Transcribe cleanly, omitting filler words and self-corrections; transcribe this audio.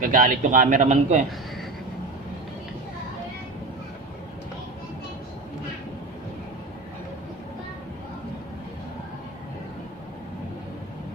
Gagalit yung cameraman ko eh.